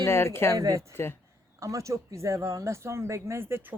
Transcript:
Erken evet. bitti. Ama çok güzel var onda. Son bekmez de çok.